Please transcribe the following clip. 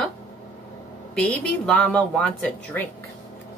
Baby llama wants a drink.